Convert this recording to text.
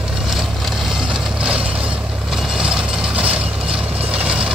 (no speech)